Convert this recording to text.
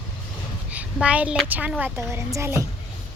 बाहेर लय छान वातावरण झालंय.